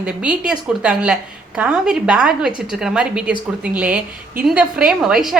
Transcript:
இந்த BDS கொடுத்தாங்களே, Kaveri back வச்சுட்டு இருக்கிற மாதிரி பிடிஎஸ் கொடுத்தீங்களே, இந்த ஃப்ரேம் வைஷா.